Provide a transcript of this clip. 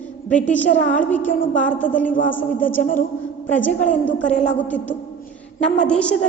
ಬ್ರಿಟಿಷರ ಆಳ್ವಿಕೆಯನ್ನು ಭಾರತದಲ್ಲಿ ವಾಸವಿದ್ದ ಜನರು ಪ್ರಜೆಗಳೆಂದು ಕರೆಯಲಾಗುತ್ತಿತ್ತು. ನಮ್ಮ ದೇಶದಲ್ಲಿ.